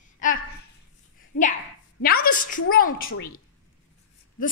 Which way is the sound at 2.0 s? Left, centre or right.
Left.